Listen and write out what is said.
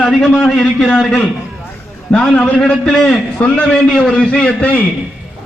அதிகமாக இருக்கிறார்கள். நான் அவர்களிடத்திலே சொல்ல வேண்டிய ஒரு விஷயத்தை.